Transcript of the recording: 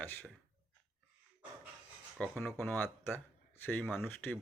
আসে। কখনো কোনো আত্মা সেই মানুষটি।